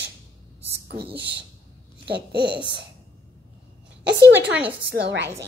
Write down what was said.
Squish. Look at this. Let's see which one is slow rising.